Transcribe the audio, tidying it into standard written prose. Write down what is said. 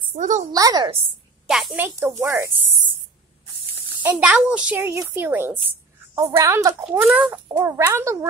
Little letters that make the words. And that will share your feelings around the corner or around the room.